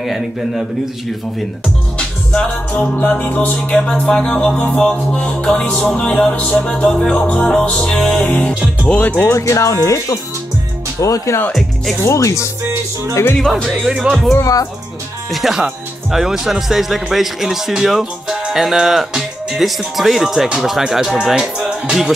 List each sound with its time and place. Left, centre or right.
0.0 s speech: centre
2.5 s music: centre
8.2 s speech: centre
9.3 s speech: left
11.5 s speech: centre
12.0 s speech: left
13.4 s speech: centre
14.4 s speech: left
15.3 s speech: centre